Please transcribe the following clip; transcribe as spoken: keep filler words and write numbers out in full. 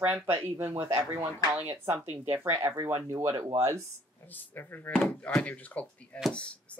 But even with everyone calling it something different, everyone knew what it was. I just, everybody I knew just called it the S. It's